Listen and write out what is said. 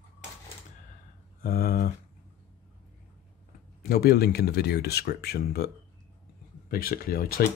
There'll be a link in the video description, but basically I take